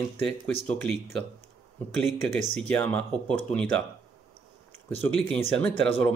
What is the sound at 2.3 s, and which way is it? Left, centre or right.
Speech, right.